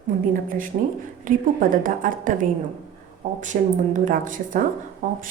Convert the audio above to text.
ಮುಂದಿನ ಪ್ರಶ್ನೆ, ರಿಪು ಪದದ ಅರ್ಥವೇನು? ಆಪ್ಷನ್ 1 ರಾಕ್ಷಸ. ಆಪ್ಷನ್.